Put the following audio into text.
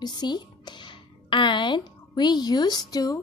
You see? And we used to